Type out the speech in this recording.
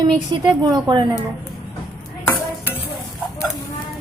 মিক্সিতে গুঁড়ো করে নেব।